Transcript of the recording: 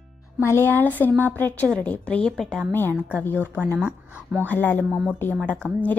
മലയാള cinema പ്രേക്ഷകരുടെ പ്രിയപ്പെട്ട അമ്മയാണ് കവിയൂർ പൊന്നമ്മ. മോഹൻലാലും മമ്മൂട്ടിയുമടക്കം.